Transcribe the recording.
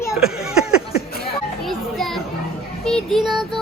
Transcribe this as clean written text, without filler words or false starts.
İşte bir dinozor.